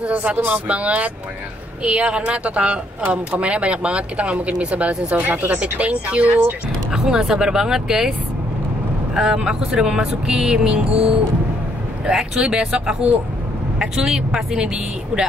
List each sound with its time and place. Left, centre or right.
0.0 s speech: right
6.9 s speech: centre
9.1 s speech: centre
12.1 s speech: centre